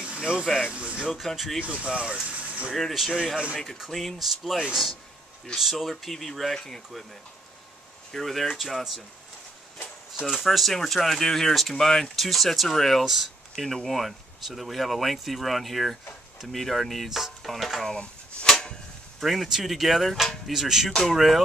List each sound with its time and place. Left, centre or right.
0.0 s a sound: centre
0.9 s speech: centre
1.6 s speech: centre
2.7 s speech: centre
8.1 s speech: centre
10.2 s speech: centre
13.6 s speech: centre
13.8 s speech: centre
17.9 s a sound: centre
19.1 s speech: centre